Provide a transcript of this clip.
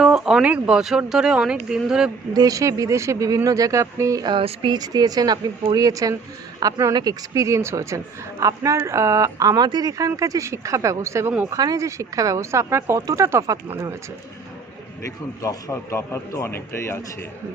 তো অনেক বছর ধরে, অনেক দিন ধরে দেশে বিদেশে বিভিন্ন জায়গায় আপনি স্পিচ দিয়েছেন, আপনি পড়িয়েছেন, আপনার অনেক এক্সপিরিয়েন্স হয়েছেন। আপনার আমাদের এখানকার যে শিক্ষা ব্যবস্থা এবং ওখানে যে শিক্ষা ব্যবস্থা, আপনার কতটা তফাৎ মনে হয়েছে? দেখুন, তফাৎ তো অনেকটাই আছে।